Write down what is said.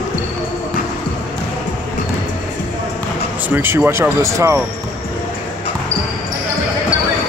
Just make sure you watch out for this towel.